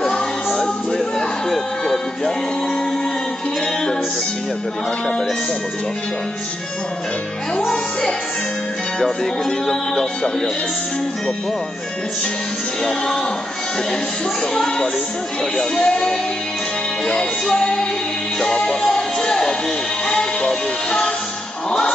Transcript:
Là-dessus, tu tout bien. Je finis à faire des machins, t'as l'air con, moi, qui dansent ça. Regarde les hommes qui dansent ça, regarde. Je vois pas, hein, mais regarde. C'est des ça pas les fesses, regarde. Regarde. Ça va pas, c'est pas beau, c'est pas beau.